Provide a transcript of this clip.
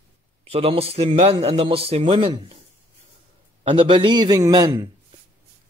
So the Muslim men and the Muslim women and the believing men.